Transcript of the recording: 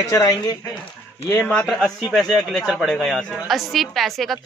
Clutcher आएंगे, ये मात्र 80 पैसे का क्लेचर पड़ेगा यहाँ से। 80 पैसे का।